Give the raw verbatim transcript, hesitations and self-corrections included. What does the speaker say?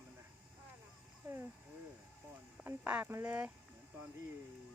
มันนะ เออ เออป้อน ป้อนปากมันเลย เหมือนตอนที่